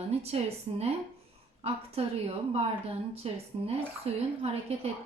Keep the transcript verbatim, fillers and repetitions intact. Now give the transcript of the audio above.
İçerisine aktarıyor. Bardağın içerisinde suyun hareket etmesi.